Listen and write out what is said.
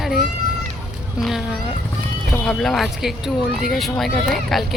আরে তো ভাবলাম আজকে একটু ওল্ড দীঘায় সময় কাটাই, কালকে।